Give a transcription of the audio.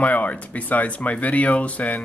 My art besides my videos and